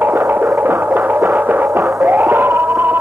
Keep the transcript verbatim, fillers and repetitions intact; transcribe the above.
(no speech)